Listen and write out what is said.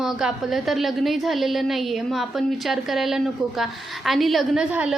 मग आपलं तर लग्नही झालेलं नाही आहे, मग आपण विचार करायला नको का? आणि लग्न झालं.